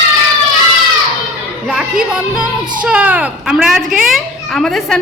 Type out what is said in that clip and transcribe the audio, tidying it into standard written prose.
রাখি বন্ধন উৎসব। আমরা আজকে আমাদের।